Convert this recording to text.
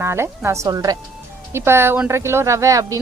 நான் சொல்கிறேன். இப்போ 1.5 கிலோ ரவை அப்படின்னு.